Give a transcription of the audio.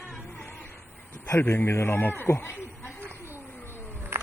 800m 넘었고.